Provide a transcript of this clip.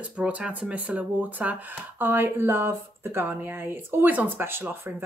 That's brought out a micellar water. I love the Garnier. It's always on special offer in